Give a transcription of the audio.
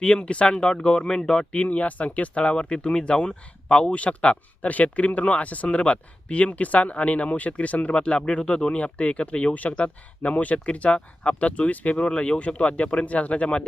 pmkisan.government.in या संकेतस्थळावरती तुम्ही जाऊन पाहू शकता. तर शेतकरी मित्रांनो, अशा संदर्भात PM किसान आणि नमो शेतकरी संदर्भातलं अपडेट होतं. दोन्ही हप्ते एकत्र येऊ शकतात. नमो शेतकरीचा हप्ता 24 फेब्रुवारीला येऊ शकतो. अद्यापर्यंत शासनाच्या माध्यमातून.